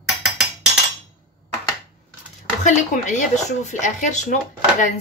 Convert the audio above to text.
وخليكم معايا باش تشوفوا في الأخير شنو.